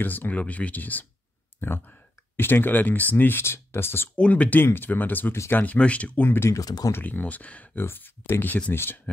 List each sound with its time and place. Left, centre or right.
0.0 s speech: left
4.2 s speech: left
6.2 s speech: left
6.5 s speech: left
6.9 s speech: left
7.8 s speech: left